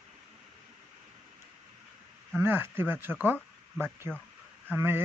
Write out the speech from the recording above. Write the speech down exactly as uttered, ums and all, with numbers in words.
ମାନେ ଆସ୍ତିବାଚକ ବାକ୍ୟ। ଆମେ।